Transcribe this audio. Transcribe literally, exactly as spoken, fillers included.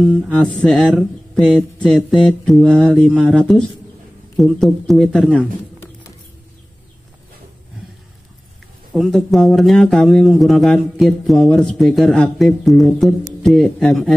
A C R P C T dua lima ratus untuk tweeternya. Untuk powernya kami menggunakan kit power speaker aktif Bluetooth D M.